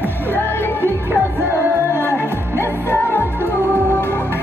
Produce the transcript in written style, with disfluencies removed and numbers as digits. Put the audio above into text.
Нали ти казах, не само тук.